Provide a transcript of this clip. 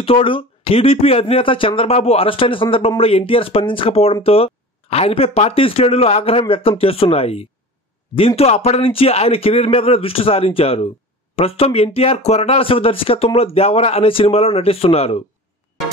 తోడు టీడీపీ అధినేత చంద్రబాబు అరెస్టైన సందర్భంలో ఎన్టీఆర్ స్పందించకపోవడంతో ఆయనపై పార్టీ శ్రేణులు ఆగ్రహం వ్యక్తం చేస్తున్నాయి. దీంతో అప్పటి నుంచి ఆయన కెరీర్ మీదనే దృష్టి సారించారు. ప్రస్తుతం ఎన్టీఆర్ కొరటాల శివ దర్శకత్వంలో దేవర అనే సినిమాలో నటిస్తున్నారు.